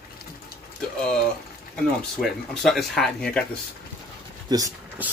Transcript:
I know I'm sweating. I'm sorry, it's hot in here. I got this.